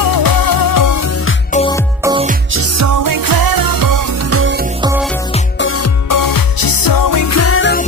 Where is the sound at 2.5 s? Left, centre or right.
Right.